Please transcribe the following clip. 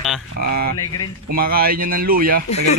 Kumakain niya ng luya. Tagal.